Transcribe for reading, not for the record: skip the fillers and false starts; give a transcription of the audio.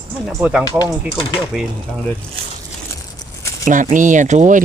นั่นนะพอตังกล้องที่ก้มเที่ยวเป็นกลางเดิน นาดนี้อะช่วย